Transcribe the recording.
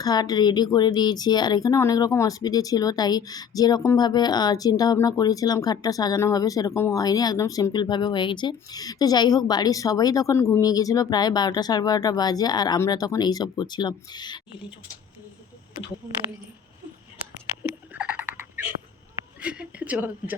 খাট রেডি করে দিয়েছি। আর এখানে অনেক রকম অসুবিধে ছিল, তাই যেরকমভাবে চিন্তাভাবনা করেছিলাম খাটটা সাজানো হবে সেরকম হয়নি, একদম সিম্পলভাবে হয়ে গেছে। তো যাই হোক, বাড়ির সবাই তখন ঘুমিয়ে গেছিলো, প্রায় 12টা 12:30 বাজে, আর আমরা তখন এইসব করছিলাম। চল।